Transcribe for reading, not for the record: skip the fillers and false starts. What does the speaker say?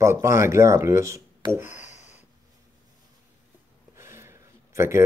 Parle pas anglais en plus. Pouf. Fait que.